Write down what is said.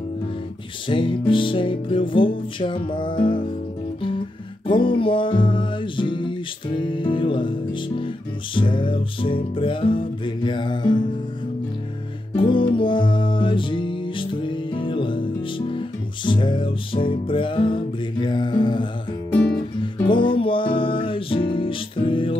Que sempre, sempre eu vou te amar, como as estrelas no céu sempre a brilhar, como as estrelas no céu sempre a brilhar, como as estrelas.